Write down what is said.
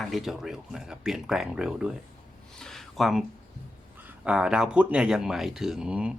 างที่จะเร็วนะครับ เปลี่ยนแปลงเร็วด้วย ความ ดาวพุธเนี่ยยังหมายถึง